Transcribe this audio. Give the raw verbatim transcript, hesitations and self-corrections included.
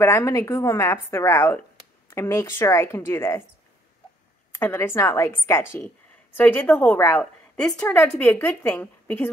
But I'm gonna Google Maps the route and make sure I can do this and that it's not like sketchy. So I did the whole route. This turned out to be a good thing because